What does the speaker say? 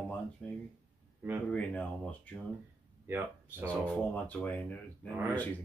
Months maybe. Yeah. What are we in now? Almost June. Yep. So 4 months away, and the new season.